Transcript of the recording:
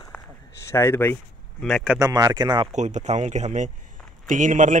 शाहिद भाई, मैं कदम मार के ना आपको बताऊं कि हमें 3 मरले।